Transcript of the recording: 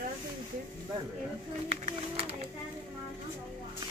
Bello, eh?